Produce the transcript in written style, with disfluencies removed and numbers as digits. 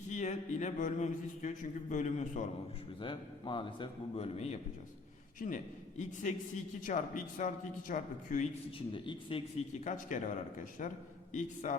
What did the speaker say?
2'ye ile bölmemizi istiyor çünkü bölümü sormuş bize. Maalesef bu bölmeyi yapacağız. Şimdi x eksi 2 çarpı x artı 2 çarpı qx içinde x eksi 2 kaç kere var arkadaşlar? X.